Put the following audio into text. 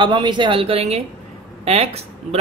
अब हम इसे हल करेंगे। X